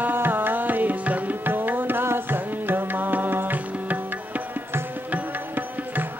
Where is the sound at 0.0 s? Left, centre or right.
Right.